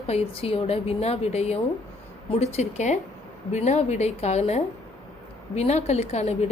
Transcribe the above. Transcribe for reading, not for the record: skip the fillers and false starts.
பயிற்சியோட வினா விடையும் முடிச்சிருக்கேன். வினா விடைக்கான வினாக்களுக்கான விடை.